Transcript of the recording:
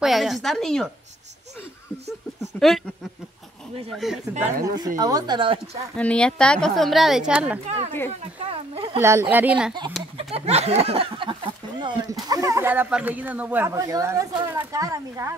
Pues, ¿Van a chistar, niño? Bueno, sí. A vos te la voy a echar. La niña está acostumbrada a echarla. La harina. No, ya la pardeguina no vuelve a quedar. No solo la cara, mira.